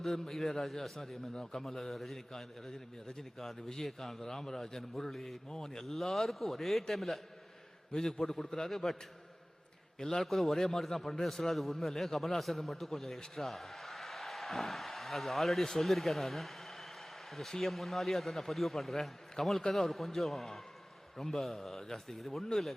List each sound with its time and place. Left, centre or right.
0.0 s a man's voice: centre
1.3 s a man's voice: left
1.6 s a man's voice: centre
7.9 s a man's voice: centre
10.2 s a man's voice: centre